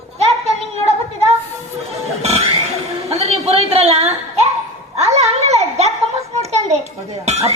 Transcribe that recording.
ಯಾಕೆ ನಿಂಗೆ ನೋಡಕತ್ತಿದ? ಅಂದ್ರೆ ನೀವು ಪುರೋಹಿತ್ರಲ್ಲ? ಏ ಅಲ್ಲ, ಹಂಗಲ್ಲ, ಜಾಕ್ ತಮಾಷೆ ನೋಡ್ತಂದೆ.